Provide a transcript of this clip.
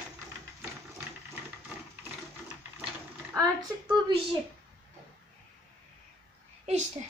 Artık bu bizim. İşte.